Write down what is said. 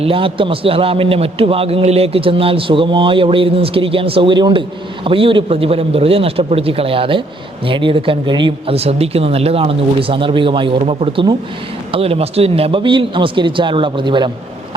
അല്ലാത്ത മസ്ജിദ് ഹറാമിന്റെ മറ്റു ഭാഗങ്ങളിലേക്ക് ചെന്നാൽ സുഖമായി അവിടെ ഇരുന്ന് നിസ്കരിക്കാൻ സൗകര്യമുണ്ട്. അപ്പോൾ ഈ ഒരു പ്രതിഫലം വെറുതെ നഷ്ടപ്പെടുത്തി കളയാതെ നേടിയെടുക്കാൻ കഴിയും. അത് ശ്രദ്ധിക്കുന്നത് നല്ലതാണെന്ന് കൂടി സാന്ദർഭികമായി ഓർമ്മപ്പെടുത്തുന്നു. അതുപോലെ മസ്ജിദ് നബവിയിൽ നമസ്കരിച്ചാലുള്ള പ്രതിഫലം,